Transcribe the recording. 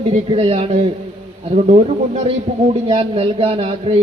ിരിക്കുകയാണ്. അതുകൊണ്ട് ഒരു മുന്നറിയിപ്പ് കൂടി ഞാൻ നൽകാൻ ആഗ്രഹിക്കുന്നു.